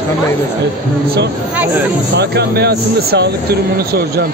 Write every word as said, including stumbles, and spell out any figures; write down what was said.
Evet. Son, Hakan Bey, aslında sağlık durumunu soracağım.